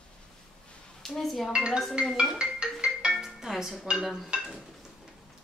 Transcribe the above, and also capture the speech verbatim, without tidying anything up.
Bună ziua, vă las în meniu? Stai o secundă.